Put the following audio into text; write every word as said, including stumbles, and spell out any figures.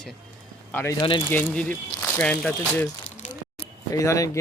আর এই ধরনের গেঞ্জির প্যান্ট আছে যে এই ধরনের।